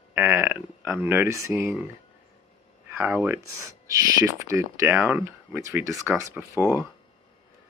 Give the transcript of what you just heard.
And I'm noticing how it's shifted down, which we discussed before.